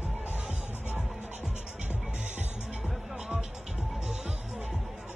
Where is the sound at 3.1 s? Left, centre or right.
Right.